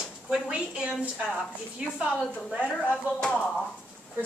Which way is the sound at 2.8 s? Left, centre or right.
Centre.